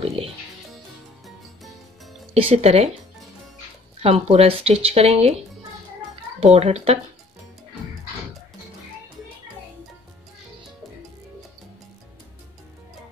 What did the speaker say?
ले। इसी तरह हम पूरा स्टिच करेंगे बॉर्डर तक।